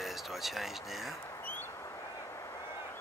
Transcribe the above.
Do I change now?